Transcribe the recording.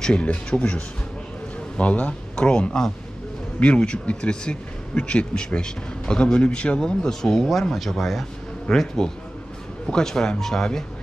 3.50. Çok ucuz. Vallahi Crown al. 1,5 litresi 3.75. Aga böyle bir şey alalım da soğuğu var mı acaba ya? Red Bull. Bu kaç paraymış abi?